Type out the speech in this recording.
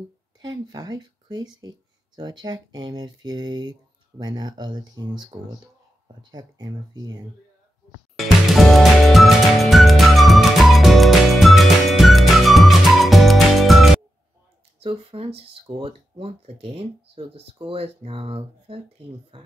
10-5, crazy. So I check MFU when that other team scored. I'll check MFU in. So France scored once again, so the score is now 13-5.